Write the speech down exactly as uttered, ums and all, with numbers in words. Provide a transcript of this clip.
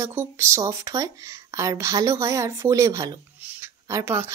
খুব সফট হয় আর ভালো হয় আর ফোলে ভালো। আর পাখা।